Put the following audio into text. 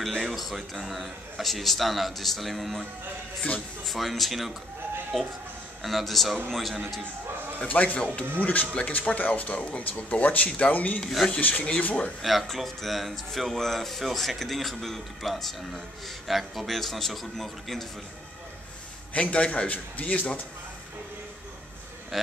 De leeuwen gooit en als je je staan houdt, is het alleen maar mooi. Val je misschien ook op en dat zou ook mooi zijn natuurlijk. Het lijkt wel op de moeilijkste plek in Sparta-elftal, want Boachi, Downey, Rutjes gingen je voor. Ja, klopt. Veel gekke dingen gebeuren op die plaats. En ja, ik probeer het gewoon zo goed mogelijk in te vullen. Henk Dijkhuizen, wie is dat?